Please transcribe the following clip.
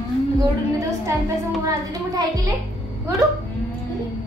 गोडू ने तो उस टाइम पे ऐसे मुंह बना दिया मिठाई के लिए। गोडू।